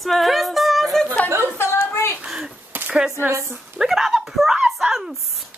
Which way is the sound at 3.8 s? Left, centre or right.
Centre.